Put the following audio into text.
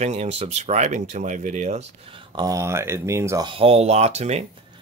And subscribing to my videos. It means a whole lot to me.